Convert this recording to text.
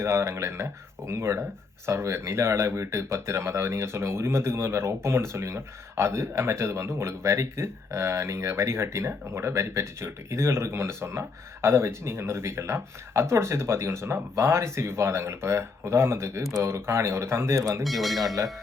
ஆதாரங்கள் என்ன? உங்களோட சர்வே நில அளவீட்டு பத்திரம், அதாவது நீங்கள் சொல்லுவீங்க உரிமத்துக்கு முதல் வேறு ஒப்பமென்று சொல்லுவீங்க அது. மற்றது வந்து உங்களுக்கு வரிக்கு நீங்கள் வரி கட்டின உங்களோட வரி பற்றுச்சீட்டு, இதுகள் இருக்குமென்னு சொன்னால் அதை வச்சு நீங்கள் நிரூபிக்கலாம். அதோடு சேர்த்து பார்த்தீங்கன்னு சொன்னால் வாரிசு விவாதங்கள். இப்போ உதாரணத்துக்கு இப்போ ஒரு காணி, ஒரு தந்தையர் வந்து இங்கே வெளிநாட்டில்